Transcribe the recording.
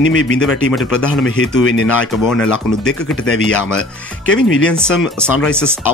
ඉනිමේ බිඳ වැටීමට ප්‍රධානම හේතුව වෙන්නේ නායක වෝනර් ලකුණු 2කට දැවී යාම. Kevin Williamson Sunrisers.